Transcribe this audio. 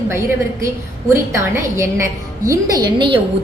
பைரவருக்கு உரித்தான எண்ணெய். இந்த எண்ணெயை.